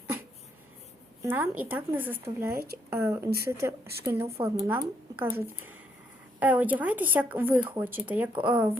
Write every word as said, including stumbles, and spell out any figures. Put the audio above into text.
Нам і так не заставляють е, носити шкільну форму. Нам кажуть: е, одягайтесь, як ви хочете, як е,